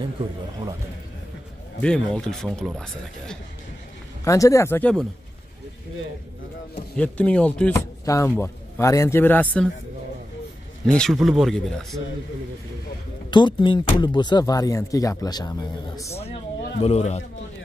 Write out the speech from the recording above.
Ham ko'rgan holatini. Bemalol telefon qilaverasizlar aka. Qancha deyapsiz aka buni? 7600 kam bor. Variantga berasizmi? Necha puli borga berasiz? 4000 puli bo'lsa variantga gaplashamiz. Bo'laveradi.